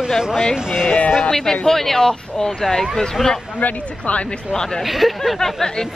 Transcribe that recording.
Don't we? Yeah. We've been putting it off all day because we're not. I'm ready to climb this ladder.